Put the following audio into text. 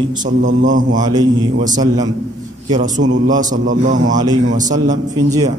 صلى الله عليه وسلم, ki Rasoulullah sallallahu alayhi wa sallam finn dir,